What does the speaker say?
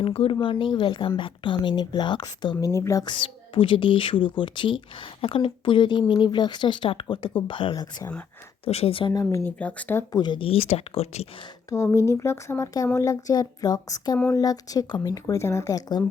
Good morning, welcome back to mini vlogs. তো mini blogs পুজো দিয়ে শুরু করছি। এখন পুজো দিয়ে মিনি ব্লগসটা স্টার্ট করতে খুব ভালো লাগছে আমার, তো সেই জন্য মিনি ব্লগসটা পুজো দিয়েই স্টার্ট করছি। তো মিনি ব্লগস আমার কেমন লাগছে আর ব্লগস কেমন লাগছে কমেন্ট করে জানাতে একদম।